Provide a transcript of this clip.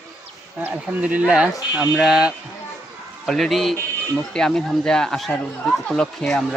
আলহামদুলিল্লাহ, আমরা অলরেডি মুফতি আমির হামজা আসার উপলক্ষে আমরা।